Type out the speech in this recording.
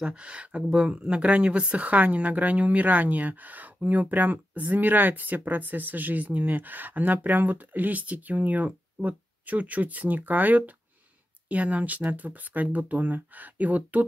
Как бы на грани высыхания, на грани умирания. У нее прям замирают все процессы жизненные. Она прям вот листики у нее вот чуть-чуть сникают, и она начинает выпускать бутоны. И вот тут